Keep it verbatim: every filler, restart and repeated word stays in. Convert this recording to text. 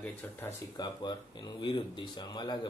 છઠ્ઠા સિક્કા પર, એનું વિરુદ્ધ દિશામાં લાગે.